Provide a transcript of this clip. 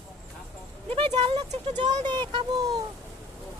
দে ভাই, ঝাল লাগছে, একটু জল দে, খাবো।